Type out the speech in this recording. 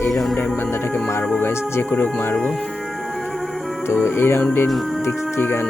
এই রাউন্ডে আমি বান্দাটাকে মারবো গাইস, যে করে হোক মারবো। তো এই রাউন্ডে দেখি কি গান।